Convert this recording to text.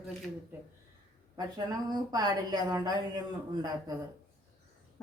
ചെയ്തിട്ട് ഭക്ഷണം പാടില്ല, അതുകൊണ്ടാണ് പിന്നെ ഉണ്ടാത്തത്.